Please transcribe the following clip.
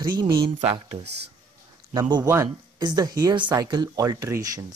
Three main factors. Number one is the hair cycle alterations.